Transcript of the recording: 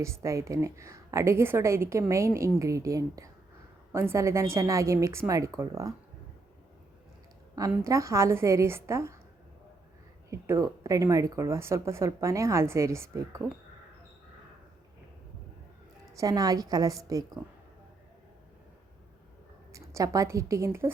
ಸೇರಿಸ್ತಾ ಇದ್ದೇನೆ. ಅಡುಗೆ ಸೋಡಾ ಇದಕ್ಕೆ ಮೈನ್ ಇಂಗ್ರೀಡಿಯೆಂಟ್. ಒಂದು ಸಲ ಇದನ್ನು ಚೆನ್ನಾಗಿ ಮಿಕ್ಸ್ ಮಾಡಿಕೊಳ್ಳುವ. ಆನಂತರ ಹಾಲು ಸೇರಿಸ್ತಾ ಹಿಟ್ಟು ರೆಡಿ ಮಾಡಿಕೊಳ್ಳುವ. ಸ್ವಲ್ಪ ಸ್ವಲ್ಪನೇ ಹಾಲು ಸೇರಿಸಬೇಕು. ಚೆನ್ನಾಗಿ ಕಲಸಬೇಕು. ಚಪಾತಿ ಹಿಟ್ಟಿಗಿಂತಲೂ.